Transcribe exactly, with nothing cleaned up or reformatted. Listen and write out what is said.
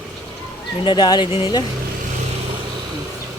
Dinadali din nila.